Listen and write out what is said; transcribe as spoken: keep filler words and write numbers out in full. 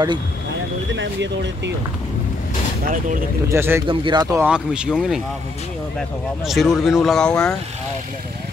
गाड़ी। मैं तोड़ दी, मैं ये तोड़ देती हूँ, सारे तोड़ देती। तो जैसे एकदम गिरा तो आंख मिची होंगी नहीं, हाँ, सिरूर भी नू लगा हुआ है। हाँ।